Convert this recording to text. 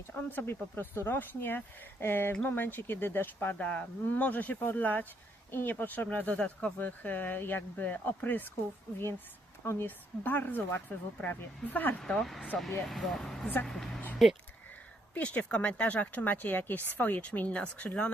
On sobie po prostu rośnie. W momencie, kiedy deszcz pada, może się podlać i niepotrzebne dodatkowych jakby oprysków, więc on jest bardzo łatwy w uprawie. Warto sobie go zakupić. Piszcie w komentarzach, czy macie jakieś swoje trzmieliny oskrzydlone.